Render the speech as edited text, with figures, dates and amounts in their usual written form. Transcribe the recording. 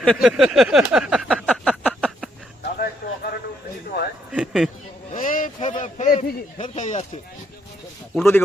উল্টো দিকে।